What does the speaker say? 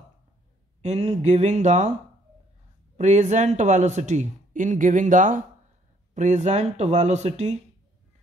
In giving the present velocity, in giving the present velocity.